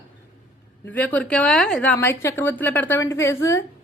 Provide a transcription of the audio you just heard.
నువ్వే కొరికావా? ఏదో అమ్మాయికి చక్రవర్తిలో పెడతావేంటి ఫేసు?